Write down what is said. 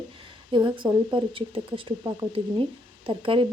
ಇವಾಗ ಸ್ವಲ್ಪ ರುಚಿಗೆ ತಕ್ಕಷ್ಟು ಉಪ್ಪು ಹಾಕೋತಿದ್ದೀನಿ. ತರಕಾರಿ.